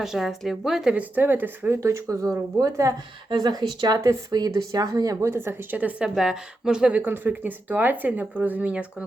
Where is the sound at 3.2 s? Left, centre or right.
Right.